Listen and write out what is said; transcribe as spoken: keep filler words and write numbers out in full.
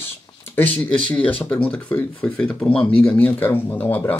Esse, esse, essa pergunta que foi, foi feita por uma amiga minha, eu quero mandar um abraço.